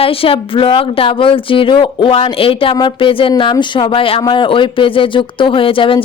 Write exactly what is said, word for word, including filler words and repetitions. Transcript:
Ayesha blog double zero one, এইটা আমার পেজের নাম। সবাই আমার ওই পেজে যুক্ত হয়ে যাবেন।